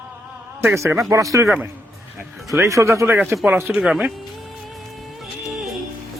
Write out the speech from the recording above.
গেছে না পলাশতলী গ্রামে, এই সোজা চলে গেছে পলাশতলী গ্রামে।